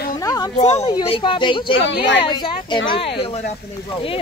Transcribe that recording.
No, I'm telling you, it's probably yeah, exactly and they peel it up and they roll it.